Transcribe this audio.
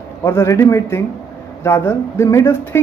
or the ready-made thing. Rather, they made us think.